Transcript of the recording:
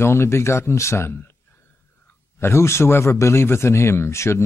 Only begotten Son, that whosoever believeth in him should